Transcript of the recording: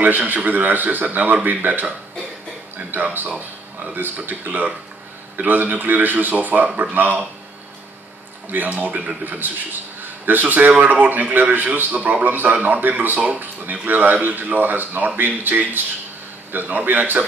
Relationship with the United States had never been better in terms of this particular, it was a nuclear issue so far, but now we have moved into defense issues. Just to say a word about nuclear issues, the problems have not been resolved. The nuclear liability law has not been changed. It has not been accepted.